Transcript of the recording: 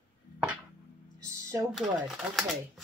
So good. Okay.